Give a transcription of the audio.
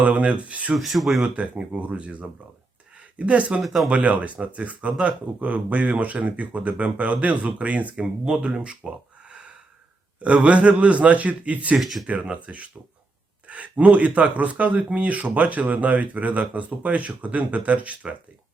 Вони всю бойову техніку Грузії забрали. І десь вони там валялись на цих складах, бойові машини піхоти БМП-1 з українським модулем «Шквал». Вигребли, значить, і цих 14 штук. Ну і так розказують мені, що бачили навіть в рядах наступаючих один БТР-4.